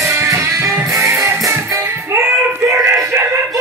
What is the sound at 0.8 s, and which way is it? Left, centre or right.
Music, right.